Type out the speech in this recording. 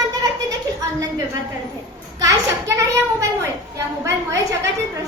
व्यक्ती देखील ऑनलाईन व्यवहार करत आहे. काय शक्य नाही या मोबाईलमुळे. या मोबाईलमुळे जगातील.